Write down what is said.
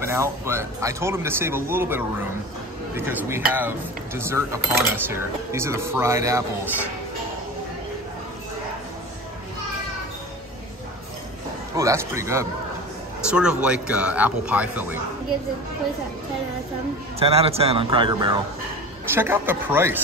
Out, but I told him to save a little bit of room because we have dessert upon us here. These are the fried apples. Oh, that's pretty good. Sort of like apple pie filling. Give this place a 10 out of 10. 10 out of 10 on Cracker Barrel. Check out the price.